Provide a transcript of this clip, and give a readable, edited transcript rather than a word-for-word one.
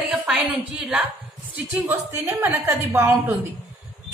పైనుంచి ఇలా స్టిచ్చింగ్ వస్తేనే మనకు అది బాగుంటుంది.